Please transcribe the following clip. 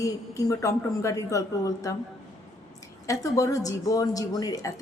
কিংবা টমটম গাড়ির গল্প বলতাম। এত বড় জীবন, জীবনের এত।